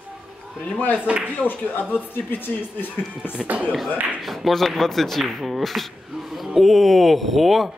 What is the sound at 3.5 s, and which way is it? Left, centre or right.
Speech, right.